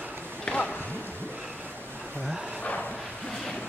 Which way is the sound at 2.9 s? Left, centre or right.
Centre.